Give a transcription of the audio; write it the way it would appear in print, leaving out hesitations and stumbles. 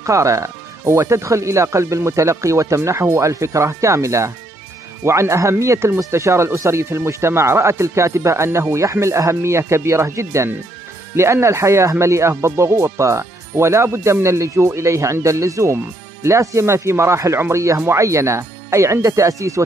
القارئ وتدخل إلى قلب المتلقي وتمنحه الفكرة كاملة. وعن أهمية المستشار الأسري في المجتمع، رأت الكاتبة أنه يحمل أهمية كبيرة جدا، لأن الحياة مليئة بالضغوط ولا بد من اللجوء إليه عند اللزوم، لا سيما في مراحل عمرية معينة، أي عند تأسيس.